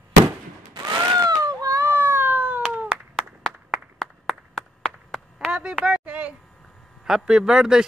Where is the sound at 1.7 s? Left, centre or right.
Right.